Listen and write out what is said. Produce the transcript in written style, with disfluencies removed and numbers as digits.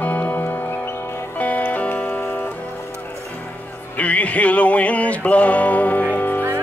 Do you hear the winds blow?